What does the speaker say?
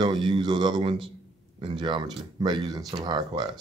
Don't use those other ones in geometry. You might use in some higher class.